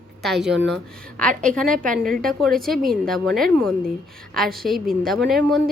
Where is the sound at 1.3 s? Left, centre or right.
Right.